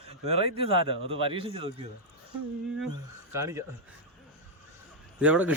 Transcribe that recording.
Variety സാധനം, അത് പരീക്ഷിച്ച് നോക്കിയത് കാണിക്കാം. ഇതെവിടെ?